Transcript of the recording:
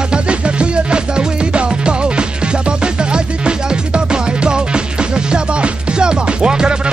Walking up in the